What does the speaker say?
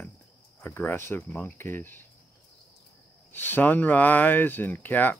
Aggressive monkeys. Sunrise in Cat